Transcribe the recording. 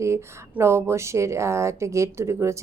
নববর্ষের একটা গেট তৈরি করেছে।